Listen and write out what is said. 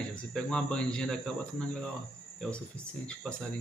Você pega uma bandinha daquela, bota na gaiola, é o suficiente para o passarinho.